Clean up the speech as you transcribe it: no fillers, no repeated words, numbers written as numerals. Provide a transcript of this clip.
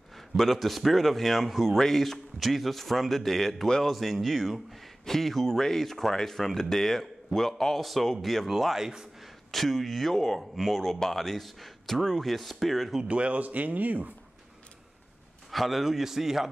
But if the spirit of him who raised Jesus from the dead dwells in you, he who raised Christ from the dead will also give life to your mortal bodies through his spirit who dwells in you. Hallelujah. See how